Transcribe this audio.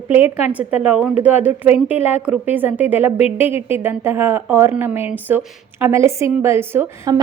Plate ಕಾಣಿಸುತ್ತಲ್ಲ ರೌಂಡ್ದು, ಅದು 20 lac rupees ಅಂತ. ಇದೆಲ್ಲ ಬಿಡ್ಡಿಗೆ ಇಟ್ಟಿದ್ದಂತಹ ಆರ್ನಮೆಂಟ್ಸು, ಆಮೇಲೆ ಸಿಂಬಲ್ಸು. ಆಮೇಲೆ.